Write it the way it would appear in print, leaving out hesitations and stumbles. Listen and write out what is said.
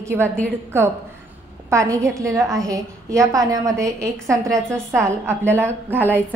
किंवा 1.5 कप पाणी घेतलेलं आहे. या पाण्यामध्ये एक संत्र्याचं साल आपल्याला घालायचं.